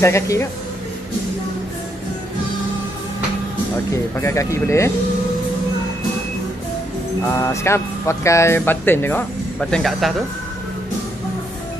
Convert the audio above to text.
Pakai kaki ke? Okey, pakai kaki boleh. Sekarang pakai button tengok. Button kat atas tu.